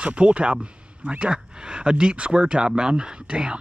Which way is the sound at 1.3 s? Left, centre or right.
Right.